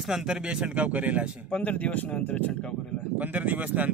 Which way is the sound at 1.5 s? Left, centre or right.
Left.